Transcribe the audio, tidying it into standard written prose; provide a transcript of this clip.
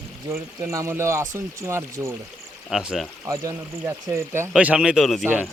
জোড়টার নাম হলো আসুন চুয়ার জোড়। আচ্ছা, অজয় নদী যাচ্ছে এটা। ওই সামনেই তো নদী। হ্যাঁ।